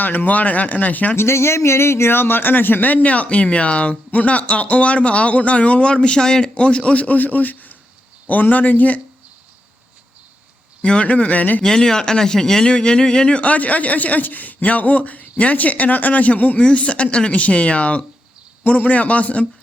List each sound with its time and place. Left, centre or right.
0.0 s speech: left
1.1 s a man's voice: left
3.1 s speech: left
6.6 s speech: left
10.8 s speech: left
11.6 s speech: centre; by 16.6 s left
16.6 s speech: left